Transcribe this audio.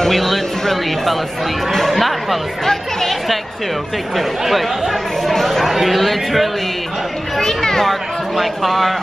We literally fell asleep. Not fell asleep. Take two, take two. Wait. We literally parked my car.